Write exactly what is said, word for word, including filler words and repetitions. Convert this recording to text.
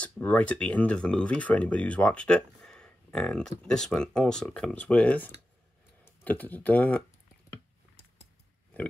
Right at the end of the movie for anybody who's watched it. And this one also comes with... Da, da, da, da. There we